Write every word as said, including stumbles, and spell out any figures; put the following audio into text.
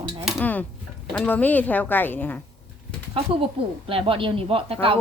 อืมมันบ่มีแถวไก่นี่ค่ะ เขาคือบ่ปลูกแหละบ่เดียวนี่บ่แต่เก่า